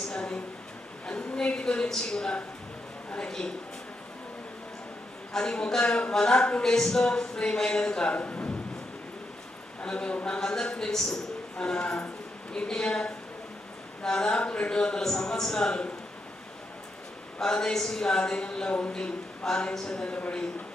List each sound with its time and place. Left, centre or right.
0.1 s speech: centre
1.0 s a sound: centre
1.9 s speech: centre
5.4 s speech: centre
9.8 s speech: centre
17.4 s speech: centre